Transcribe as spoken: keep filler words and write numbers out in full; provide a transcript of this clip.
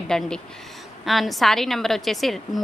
అండి. శారీ నెంబర్ వచ్చేసి.